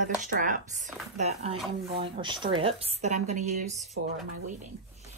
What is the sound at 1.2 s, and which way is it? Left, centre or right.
Speech, right.